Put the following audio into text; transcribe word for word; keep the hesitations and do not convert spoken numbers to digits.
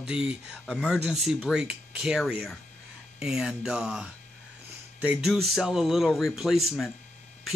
The emergency brake carrier, and uh, they do sell a little replacement.